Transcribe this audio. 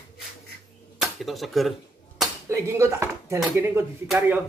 Kita seger. Lagi engko tak dalan kene engko disikar ya.